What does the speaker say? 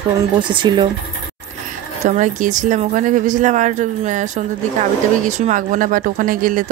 বসেছিল। তো আমরা গিয়েছিলাম ওখানে, ভেবেছিলাম আর সন্ধ্যার দিকে আবির টাবির কিছুই মাখবো না, বাট ওখানে গেলে তো।